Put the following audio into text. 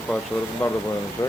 Parçaları bunlar da boyanacak.